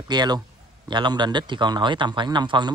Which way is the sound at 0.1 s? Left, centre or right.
Centre.